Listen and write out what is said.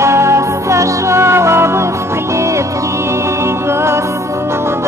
Сажала бы в клетки государя.